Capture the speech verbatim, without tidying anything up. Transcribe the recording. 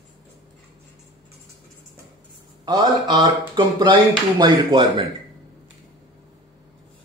All are complying to my requirement.